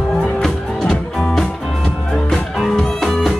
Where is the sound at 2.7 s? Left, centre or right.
Centre.